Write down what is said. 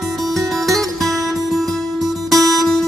(no speech)